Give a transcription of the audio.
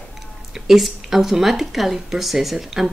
is automatically processed and